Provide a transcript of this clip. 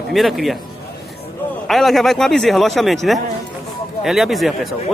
Primeira cria. Aí ela já vai com a bezerra, logicamente, né? Ela e a bezerra, pessoal.